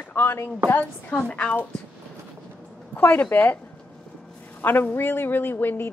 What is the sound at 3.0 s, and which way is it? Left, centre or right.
Speech, left.